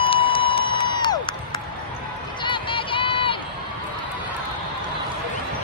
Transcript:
Good job, Megan!